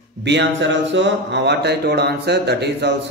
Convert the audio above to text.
B answer also, what I told answer, that is also.